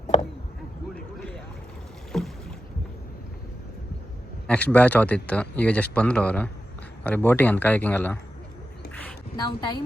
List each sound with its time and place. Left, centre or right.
2.1 s boat: centre
4.4 s a man's voice: centre
9.4 s speech: centre